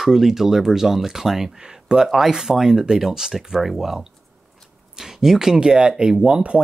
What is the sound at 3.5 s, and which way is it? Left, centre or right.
Speech, centre.